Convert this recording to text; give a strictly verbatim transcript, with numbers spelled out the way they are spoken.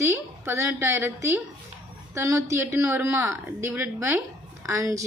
பதினெட்டாயிரத்தி தொண்ணூற்றி எட்டுன்னு வருமா? டிவைடட் பை அஞ்சு.